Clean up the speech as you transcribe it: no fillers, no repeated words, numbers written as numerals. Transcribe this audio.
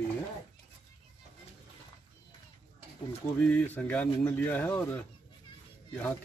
है, उनको भी संज्ञान में लिया है और यहाँ।